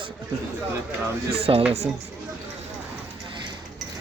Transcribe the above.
Sağ olasın.